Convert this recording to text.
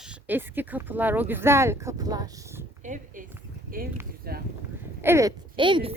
Eski kapılar, o güzel kapılar. Ev eski, ev güzel. Evet, ev güzel.